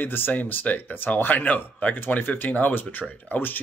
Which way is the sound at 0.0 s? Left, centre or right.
Left.